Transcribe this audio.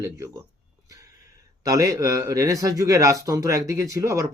উল্লেখযোগ্য। তাহলে রেনেসাঁস যুগে রাজতন্ত্র একদিকে ছিল, আবার